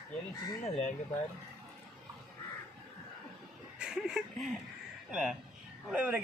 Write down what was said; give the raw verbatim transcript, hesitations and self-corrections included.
எலி சின்னது, எங்க பாரு. இல்ல, இவ்வளோ.